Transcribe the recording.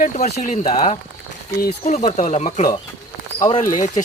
8 ವರ್ಷಗಳಿಂದ ಈ ಸ್ಕೂಲ್ಗೆ ಬರ್ತಾವಲ್ಲ ಮಕ್ಕಳು, ಅವರಲ್ಲಿ.